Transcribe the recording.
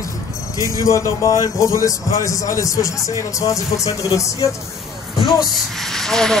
Gegenüber normalen Bruttolistenpreis ist alles zwischen 10 und 20% reduziert. Plus auch noch.